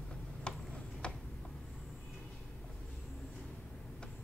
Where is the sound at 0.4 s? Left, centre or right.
Centre.